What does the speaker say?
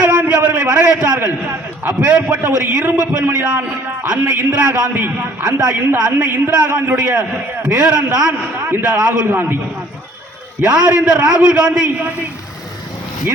காந்தி அவர்களை வரவேற்றார்கள். அப்பேற்பட்ட ஒரு இரும்பு பெண்மணி தான் அன்னை இந்திரா காந்தி. அந்த அன்னை இந்திரா காந்தியுடைய பேரன் தான் இந்த ராகுல் காந்தி. யார் இந்த ராகுல் காந்தி?